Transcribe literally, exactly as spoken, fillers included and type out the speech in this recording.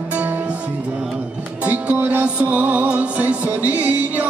Mi corazón se hizo niño.